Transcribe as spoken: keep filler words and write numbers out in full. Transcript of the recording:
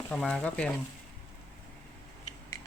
ต่อมาก็เป็น